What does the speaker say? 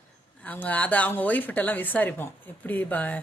அவங்க ஒய்ஃப்கிட்டெல்லாம் விசாரிப்போம், எப்படி.